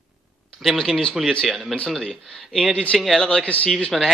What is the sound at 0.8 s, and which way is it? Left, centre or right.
Speech, centre.